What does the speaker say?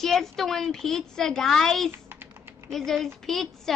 Chance to win pizza, guys. Because there's pizza.